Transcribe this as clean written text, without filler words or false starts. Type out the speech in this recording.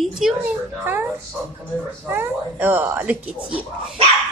You doing? Huh? Huh? Oh, look at you.